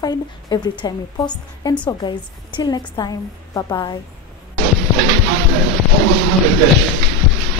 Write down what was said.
Every time we post. And so guys, till next time, bye bye. Almost 100 deaths.